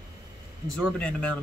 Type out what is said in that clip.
Exorbitant amount of